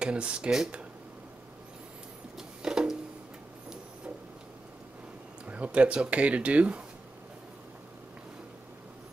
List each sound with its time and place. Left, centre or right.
0.0 s speech: centre
2.3 s a sound: centre
5.5 s speech: centre